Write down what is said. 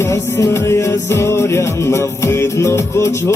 Ясная зоряна, видно, хоч.